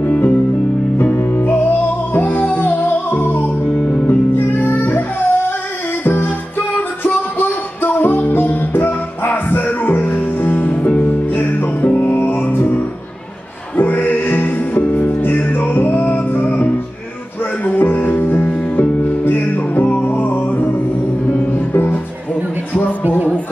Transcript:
Whoa, whoa, yeah, God's gonna trouble the water. I said, way in the water, way in the water, children, way in the water. God's gonna trouble.